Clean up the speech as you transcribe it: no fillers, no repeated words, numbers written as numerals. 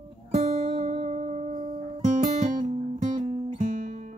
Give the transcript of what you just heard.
(no speech)